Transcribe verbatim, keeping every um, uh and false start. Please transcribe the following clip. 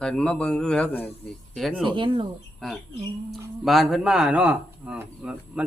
คันมาเบิ่งเรื่องนี่สิเห็นโลด สิเห็นโลด อ่า โอ้ บานเพิ่นมาเนาะอ่ามันมัน